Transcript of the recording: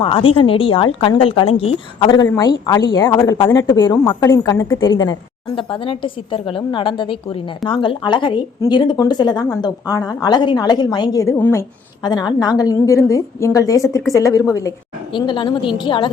அதிக நெடியால் கண்கள் கலங்கி அவர்கள் மை அழிய அவர்கள் 18 பேரும் மக்களின் கண்ணுக்கு தெரிந்தனர். அந்த 18 சித்தர்களும் நடந்ததை கூறினர். நாங்கள் அழகரை இங்கிருந்து கொண்டு செல்லதான் வந்தோம். ஆனால் அழகரின் அழகில் மயங்கியது உண்மை. அதனால் நாங்கள் இங்கிருந்து எங்கள் தேசத்திற்கு செல்ல விரும்பவில்லை. எங்கள் அனுமதியின்றி அழகரை.